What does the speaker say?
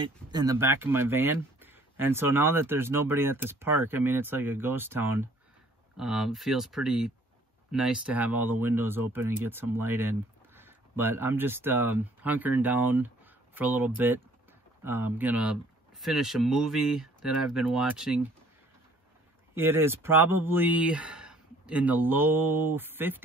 In the back of my van. And so now that there's nobody at this park, I mean, it's like a ghost town. Feels pretty nice to have all the windows open and get some light in. But I'm just hunkering down for a little bit. I'm gonna finish a movie that I've been watching. It is probably in the low 50s.